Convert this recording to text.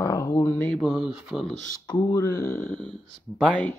My whole neighborhood's full of scooters, bikes.